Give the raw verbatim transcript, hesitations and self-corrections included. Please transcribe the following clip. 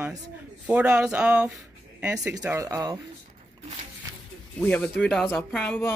four dollars off and six dollars off. We have a three dollars off primer bond.